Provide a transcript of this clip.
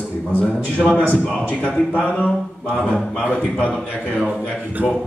Bazén. Čiže máme asi plavčíka tým pádom, máme tým pádom nejakých dvoch.